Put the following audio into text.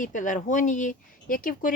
Пеларгонії, які вкорінені.